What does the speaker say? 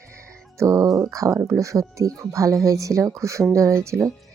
তো খাবারগুলো সত্যি খুব ভালো হয়েছিল, খুব সুন্দর হয়েছিল।